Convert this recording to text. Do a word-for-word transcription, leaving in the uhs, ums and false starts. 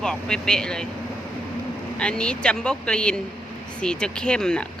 บอกเป๊ะๆเลย อันนี้ Jumbo Green สีจะเข้มนะ